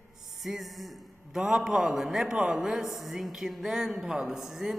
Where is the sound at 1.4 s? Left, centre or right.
Centre.